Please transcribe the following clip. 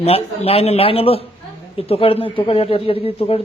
Magna ಮ್ಯಾಗ್ನಲ್ಲು ಈ ತುಕಾಡಿ ತುಕಾಡಿ ಎಟ್ ಎಟ್ ಎಟ್ ತುಕಾಡಿ.